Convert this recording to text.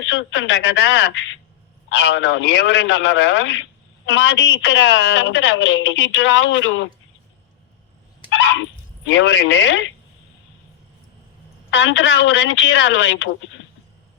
చూస్తుంటా కదా. అవునవును. ఏ ఊరండి అన్నారు? మాది ఇక్కడ ఇటు రావూరు. ఏ ఊరండి? సంతరావూరు అని చీరాల వైపు.